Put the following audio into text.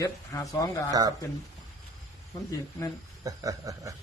752ก็อาจจะเป็น มันสินั่น